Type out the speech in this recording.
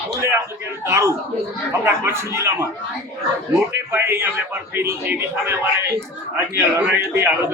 ખુલ્લેઆમ અત્યારે દારૂ આપણા કચ્છ જિલ્લામાં મોટે પાયે અહીંયા વેપાર થઈ રહ્યો છે. એની સામે અમારે આજની આ લડાઈ હતી. આવેદન.